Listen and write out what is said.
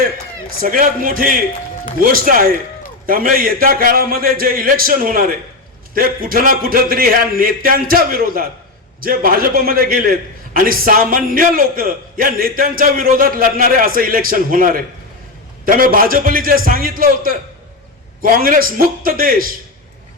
सगळ्यात मोठी गोष्ट आहे. त्यामुळे येत्या काळामध्ये जे इलेक्शन होणार आहे ते कुठं ना कुठंतरी ह्या नेत्यांच्या विरोधात जे भाजपमध्ये गेलेत आणि सामान्य लोक या नेत्यांच्या विरोधात लढणारे असं इलेक्शन होणार आहे. त्यामुळे भाजपने जे सांगितलं होतं काँग्रेस मुक्त देश.